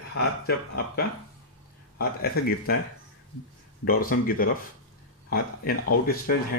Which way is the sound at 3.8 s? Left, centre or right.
Left.